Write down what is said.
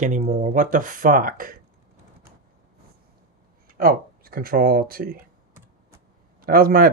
Anymore. What the fuck? Oh, it's Control T. That was my